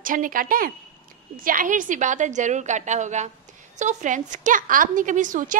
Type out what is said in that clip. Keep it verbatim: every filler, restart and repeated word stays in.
मच्छर ने काटा है? जाहिर सी बात है, जरूर काटा होगा। सो फ्रेंड्स, क्या आपने कभी सोचा?